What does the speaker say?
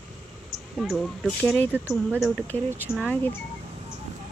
ದೊಡ್ಡ ಕೆರೆ ಇದು, ತುಂಬ ದೊಡ್ಡ ಕೆರೆ, ಚೆನ್ನಾಗಿದೆ.